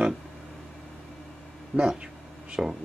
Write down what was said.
Match. So